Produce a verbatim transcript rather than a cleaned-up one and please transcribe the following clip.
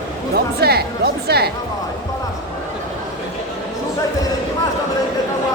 Dobrze, dobrze. Szukaj tej ręki, masz tam rękę, tam.